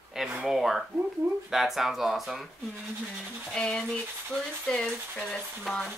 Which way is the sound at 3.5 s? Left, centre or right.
Centre.